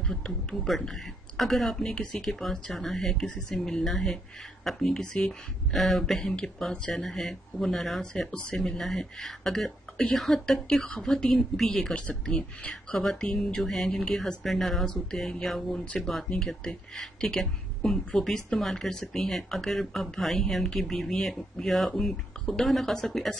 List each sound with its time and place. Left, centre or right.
0.0 s speech: centre
0.7 s speech: centre
8.1 s speech: centre
11.9 s speech: centre
12.9 s speech: centre